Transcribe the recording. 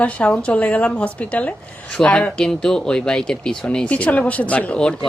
শাওন চলে গেলাম হসপিটালে। সোহাগ কিন্তু ওই বাইকের পিছনেই পিছনে বসেছিল। বাট ওর।